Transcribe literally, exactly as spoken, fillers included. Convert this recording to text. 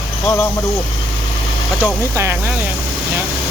ก็ลองมาดู กระจกนี่แตกนะเนี่ยเนี่ย